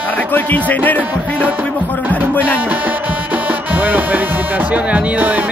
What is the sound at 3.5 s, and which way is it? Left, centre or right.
Music, right.